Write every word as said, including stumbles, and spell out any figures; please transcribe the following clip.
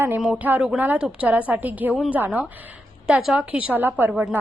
मोठ्या रुग्णालयात उपचारासाठी घेऊन जाणं त्याच्या खिशाला परवडणार.